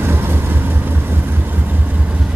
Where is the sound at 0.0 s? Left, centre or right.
Right.